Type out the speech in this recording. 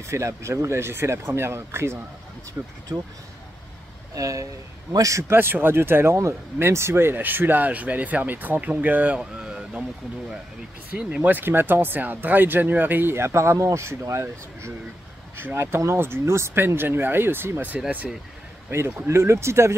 J'avoue que là j'ai fait la première prise un petit peu plus tôt. Moi je suis pas sur Radio Thaïlande, même si ouais, là je suis là, je vais aller faire mes 30 longueurs dans mon condo avec piscine. Mais moi ce qui m'attend, c'est un dry January et apparemment je suis dans la tendance du no spend January aussi. Moi c'est là, c'est, vous voyez, donc, le petit avion.